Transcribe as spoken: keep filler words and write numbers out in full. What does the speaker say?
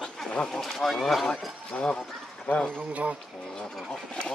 Thôi thôi. Không thôi.